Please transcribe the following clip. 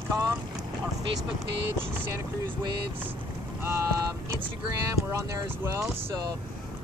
Our Facebook page, Santa Cruz Waves, Instagram, we're on there as well. So.